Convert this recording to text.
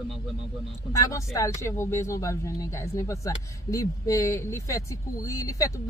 Vrèman, vrèman, vrèman konn sa l ap fè. Pa gon style cheve ou bezwen w pap jwenn li, guys. Nenpòt sa. Li fè ti kouri, li fè tout.